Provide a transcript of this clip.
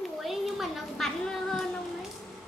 Muối nhưng mà nó bắn hơn không đấy.